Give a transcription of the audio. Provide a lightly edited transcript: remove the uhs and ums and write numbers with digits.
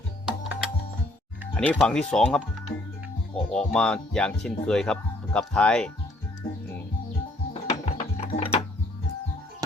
อันนี้ฝั่งที่สองครับ ออกมาอย่างเช่นเคยครับกับท้าย